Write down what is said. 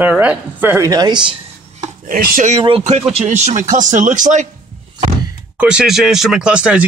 All right, very nice. I'll show you real quick what your instrument cluster looks like. Of course, here's your instrument cluster. As you